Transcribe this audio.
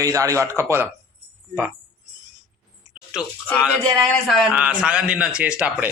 ఇది ఆడికి పట్టుకపోదాం. సగం తిన్నాం చేసేటప్పుడే.